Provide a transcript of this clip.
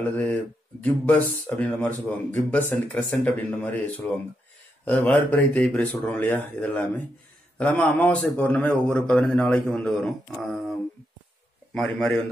அல்லது கிப்பஸ் அப்படின்ற மாதிரி சொல்லுவாங்க. Gibbous and crescent அப்படின்ற மாதிரி சொல்லுவாங்க. அதாவது வளர்ப்பிறை தேய்பிறை சொல்கிறோம் இல்லையா, இதெல்லாமே அமாவாசை பௌர்ணமி ஒவ்வொரு 15 நாளைக்கும் வந்து வரும். மாறி மாறி வந்து.